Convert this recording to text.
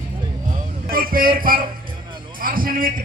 Pair person with.